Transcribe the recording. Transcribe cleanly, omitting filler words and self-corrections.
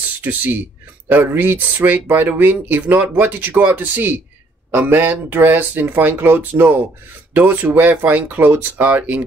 To see? A reed swayed by the wind? If not, what did you go out to see? A man dressed in fine clothes? No, those who wear fine clothes are in